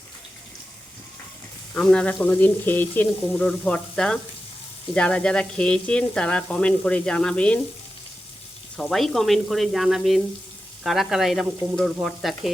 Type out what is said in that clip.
আপনারা কোনো দিন খেয়েছেন কুমড়োর ভর্তা? যারা যারা খেয়েছেন তারা কমেন্ট করে জানাবেন। সবাই কমেন্ট করে জানাবেন কারা কারা এরম কুমড়োর ভর্তা খেয়ে।